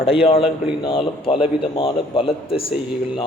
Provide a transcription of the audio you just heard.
அடையாளங்களினாலும் பலவிதமான பலத்த செய்கைகளினாலும்.